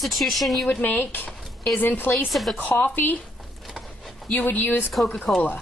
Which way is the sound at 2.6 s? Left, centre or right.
Left.